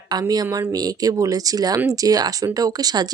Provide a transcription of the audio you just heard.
আমি আমার মেয়েকে বলেছিলাম যে আসনটা ওকে সাজিয়ে।